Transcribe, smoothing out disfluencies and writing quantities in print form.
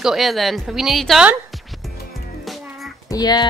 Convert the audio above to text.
Got here then. Are we nearly done? Yeah. Yeah.